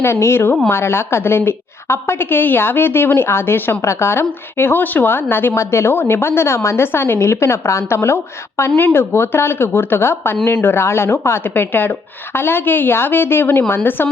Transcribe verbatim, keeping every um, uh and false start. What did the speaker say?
నీరు మరలా కదిలింది. అప్పటికే యావే దేవుని ఆదేశం ప్రకారం యెహోషువ నది మధ్యలో నిబంధన మందసాన్ని నిలిపిన ప్రాంతంలో పన్నెండు గోత్రాలకు గుర్తుగా పన్నెండు రాళ్లను పాతిపెట్టాడు. అలాగే యావే దేవుని మందసం.